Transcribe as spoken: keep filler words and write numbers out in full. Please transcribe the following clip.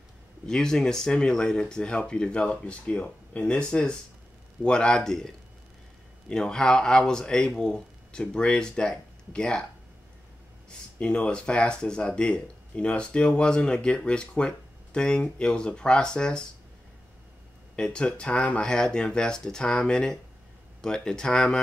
Using a simulator to help you develop your skill. And this is what I did. You know, how I was able to bridge that gap, you know, as fast as I did. You know, it still wasn't a get rich quick thing. It was a process. It took time. I had to invest the time in it. But the time I